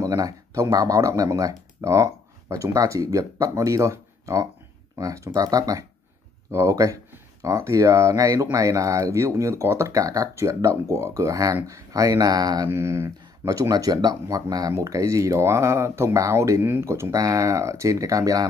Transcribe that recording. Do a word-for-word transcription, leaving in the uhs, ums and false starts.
Mọi người này, thông báo báo động này mọi người. Đó, và chúng ta chỉ việc tắt nó đi thôi. Đó, à, chúng ta tắt này. Rồi ok. Đó thì uh, ngay lúc này là ví dụ như có tất cả các chuyển động của cửa hàng hay là um, nói chung là chuyển động hoặc là một cái gì đó thông báo đến của chúng ta ở trên cái camera.